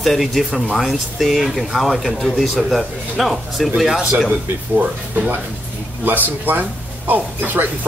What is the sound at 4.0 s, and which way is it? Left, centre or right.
Speech, centre.